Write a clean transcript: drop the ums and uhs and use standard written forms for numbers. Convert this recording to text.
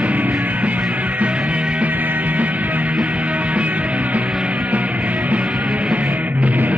(no speech)